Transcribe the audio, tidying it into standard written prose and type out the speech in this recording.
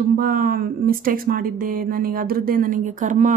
ತುಂಬ ಮಿಸ್ಟೇಕ್ಸ್ ಮಾಡಿದ್ದೆ, ನನಗೆ ಅದರದ್ದೇ ನನಗೆ ಕರ್ಮ.